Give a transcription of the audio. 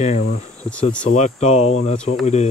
Camera. It said select all, and that's what we did.